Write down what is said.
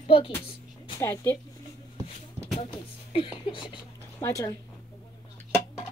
Buc-ee's. Packed it. Buc-ee's. My turn.